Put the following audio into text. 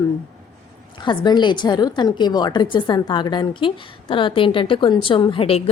Husband లేచారు, తనకి water ఇచ్చేసాను తాగడానికి. తర్వాత ఏంటంటే కొంచెం హెడేక్గా.